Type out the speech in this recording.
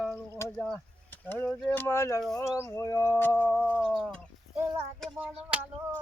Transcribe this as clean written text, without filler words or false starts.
રણુજા રણુજે મલરો મોયો. એ લાગે મન વાલો.